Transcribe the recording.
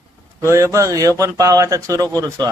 हो, हे बघ, हे पण पाव आता चुरो करूचो.